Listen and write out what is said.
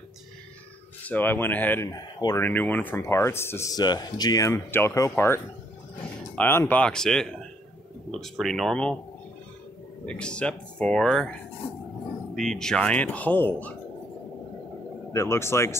So I went ahead and ordered a new one from Parts. This is a GM Delco part. I unbox it. Looks pretty normal, except for the giant hole that looks like